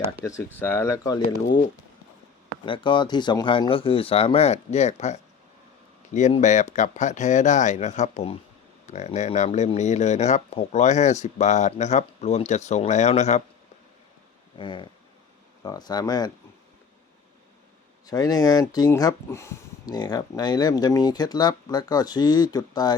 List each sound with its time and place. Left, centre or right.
0.2 s speech: centre
2.6 s speech: centre
14.6 s speech: centre
18.0 s speech: centre